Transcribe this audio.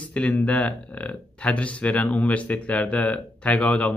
Dilində tədris verən universitetlərdə təqaüd almaq.